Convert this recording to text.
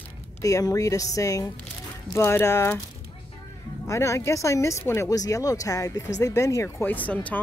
The Amrita Singh. But I guess I missed when it was yellow tag because they've been here quite some time.